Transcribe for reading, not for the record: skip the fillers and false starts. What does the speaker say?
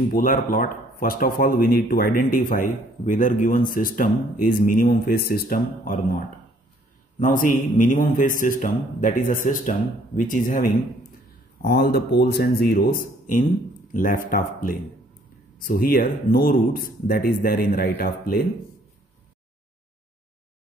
Polar plot, first of all we need to identify whether given system is minimum phase system or not. Now see, minimum phase system, that is a system which is having all the poles and zeros in left half plane. So here no roots, that is there in right half plane.